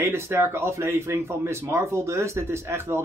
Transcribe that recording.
Hele sterke aflevering van Miss Marvel dus. Dit is echt wel